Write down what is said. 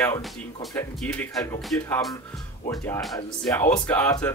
Und den kompletten Gehweg halt blockiert haben. Und ja, also sehr ausgeartet.